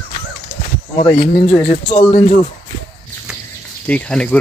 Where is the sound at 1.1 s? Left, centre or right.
Left.